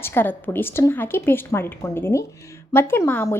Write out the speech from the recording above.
ಖಾರದ ಪುಡಿ ಇಷ್ಟನ್ನು ಹಾಕಿ ಪೇಸ್ಟ್ ಮಾಡಿಟ್ಕೊಂಡಿದ್ದೀನಿ. ಮತ್ತು ಮಾಮೂಲಿ.